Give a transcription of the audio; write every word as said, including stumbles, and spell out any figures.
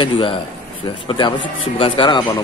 Juga sudah seperti apa sih kesibukan sekarang apa?